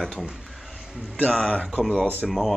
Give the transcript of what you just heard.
Da kommen sie aus dem Mauer.